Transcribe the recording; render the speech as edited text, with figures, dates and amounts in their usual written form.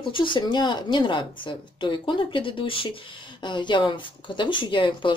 Получился мне нравится той контур предыдущий. Я вам, когда вышью, я их положу.